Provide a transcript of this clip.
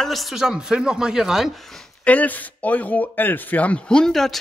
Alles zusammen. Film noch mal hier rein. 11,11 Euro. Wir haben 100